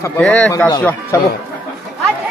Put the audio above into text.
Ga·sua, cha·bo.